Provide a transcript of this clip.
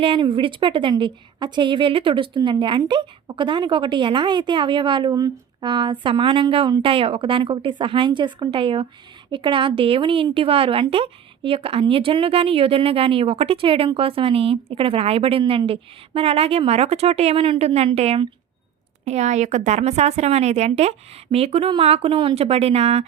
అని విడిచిపెట్టదండి, ఆ చెయ్యి వెళ్ళి తుడుస్తుందండి. అంటే ఒకదానికొకటి ఎలా అయితే అవయవాలు సమానంగా ఉంటాయో, ఒకదానికొకటి సహాయం చేసుకుంటాయో, ఇక్కడ దేవుని ఇంటివారు అంటే ఈ యొక్క అన్యజనులు కానీ యూదులను కానీ ఒకటి చేయడం కోసమని ఇక్కడ వ్రాయబడి ఉందండి. మరి అలాగే మరొక చోట ఏమని ఉంటుందంటే, ఆ యొక్క ధర్మశాస్త్రం అనేది అంటే మీకును మాకును ఉంచబడిన.